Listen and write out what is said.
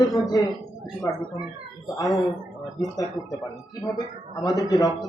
মধ্যে কিছু কার্যক্রম কিন্তু আরো বিস্তার করতে পারেন। কিভাবে আমাদের যে রক্ত।